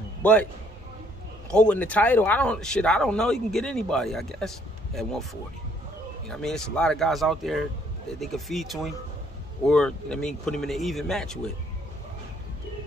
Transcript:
But holding the title, I don't know. You can get anybody, I guess, at 140. You know what I mean? It's a lot of guys out there that they could feed to him or, you know what I mean, put him in an even match with.